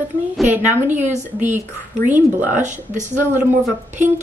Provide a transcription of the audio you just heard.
With me. Okay, now I'm gonna use the cream blush. This is a little more of a pink.